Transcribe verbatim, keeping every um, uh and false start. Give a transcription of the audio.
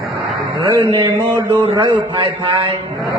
ရနေမောလူရဖိုင်ဖိုင်။